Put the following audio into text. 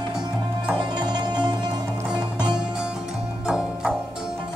(no speech)